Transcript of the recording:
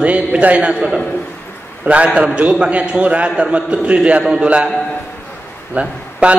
चाहिँ बिचाः याना स्वत। राजधर्म जिगुपाखें छुं राजधर्म त्रुटि जुयाच्वंगु दु ला? ला? पालन।